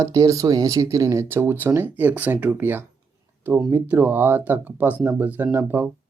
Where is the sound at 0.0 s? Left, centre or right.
Right.